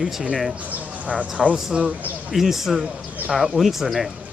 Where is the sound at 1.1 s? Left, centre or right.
Right.